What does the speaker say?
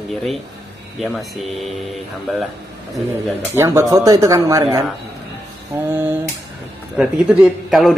Sendiri dia masih humble lah. Masih diajak Yang buat foto itu kan kemarin kan? Oh. Berarti gitu, Dit. Kalau